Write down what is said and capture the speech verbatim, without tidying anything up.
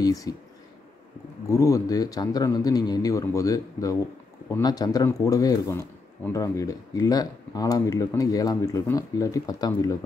Easy. குரு வந்து சந்திரன் வந்து நீங்கள் எண்ணி வரும்போது இந்த ஒன்றா சந்திரன் கூடவே இருக்கணும் ஒன்றாம் வீடு, இல்லை நாலாம் வீட்டில் இருக்கணும், ஏழாம் வீட்டில் இருக்கணும், இல்லாட்டி பத்தாம் வீட்டில் இருக்கணும்.